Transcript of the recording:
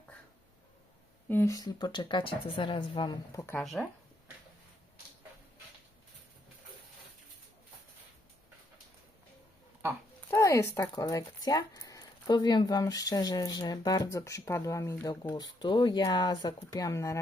Jeśli poczekacie, to zaraz Wam pokażę. O, to jest ta kolekcja. Powiem Wam szczerze, że bardzo przypadła mi do gustu. Ja zakupiłam na